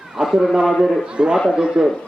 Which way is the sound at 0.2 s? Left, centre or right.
Right.